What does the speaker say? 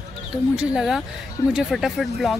तो मुझे लगा कि मुझे फटाफट ब्लॉग।